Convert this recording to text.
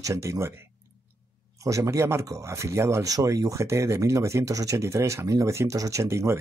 89. José María Marco, afiliado al PSOE y UGT de 1983 a 1989.